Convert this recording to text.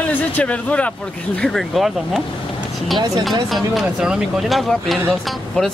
No les eche verdura porque luego engordo, ¿no? Sí, gracias, gracias, amigo gastronómico. Yo las voy a pedir dos. Por eso.